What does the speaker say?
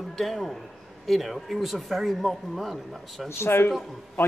Down. You know, he was a very modern man in that sense, and forgotten.